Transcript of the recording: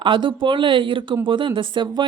அதுபோல் இருக்கும்போது அந்த செவ்வாய்.